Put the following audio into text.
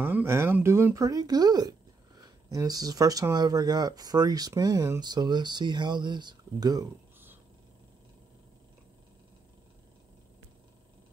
And I'm doing pretty good. And this is the first time I ever got free spins, so let's see how this goes.